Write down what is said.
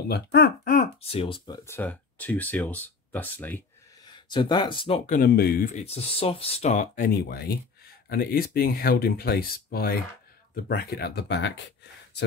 Not the seals, but two seals thusly. So that's not going to move. It's a soft start anyway, and it is being held in place by the bracket at the back. So